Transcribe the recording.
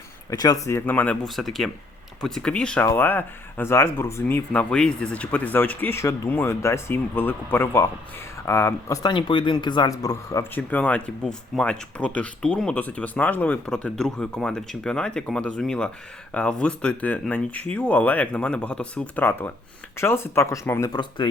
Челсі, як на мене, був все-таки поцікавіше, але Зальцбург зумів на виїзді зачепитись за очки, що, думаю, дасть їм велику перевагу. Останні поєдинки Зальцбург в чемпіонаті був матч проти Штурму, досить виснажливий, проти другої команди в чемпіонаті. Команда зуміла вистояти на нічию, але, як на мене, багато сил втратили. Челсі також мав непростий.